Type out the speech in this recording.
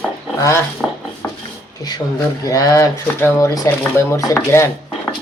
আহ, কি সুন্দর গ্রান, শুকনা মরিচ আর বোম্বাই মরিচের গ্রান।